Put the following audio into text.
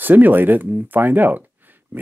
Simulate it and find out.